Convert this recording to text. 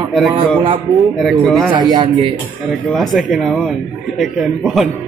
Labu-labu tuh dicaian ge. Erek gelas erek naon? Erek handphone.